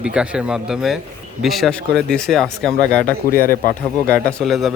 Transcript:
বিকাশের মাধ্যমে বিশ্বাস করে দিছে। আজকে আমরা গাড়িটা কুরিয়ারে পাঠাবো। গাড়িটা চলে যাবে।